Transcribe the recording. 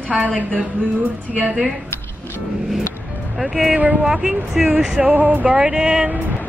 Tie like the glue together. Okay, we're walking to Soho Garden.